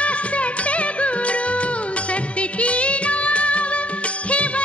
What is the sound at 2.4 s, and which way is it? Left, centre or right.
Music, left.